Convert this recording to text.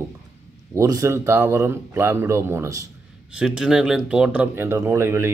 ஒரு செல் தாவரம் கிளாமிடோமோனஸ். சிற்றினங்களின் தோற்றம் என்ற நூலை.